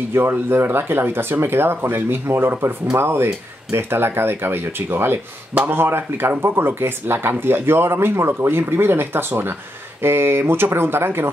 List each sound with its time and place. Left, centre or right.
0.1 s speech: right